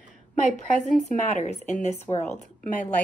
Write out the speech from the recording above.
My presence matters in this world. My life.